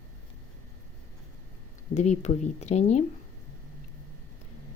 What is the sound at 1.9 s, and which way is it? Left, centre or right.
Speech, left.